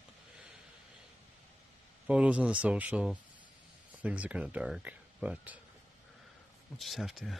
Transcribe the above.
Photos on the social. Things are kind of dark, but we'll just have to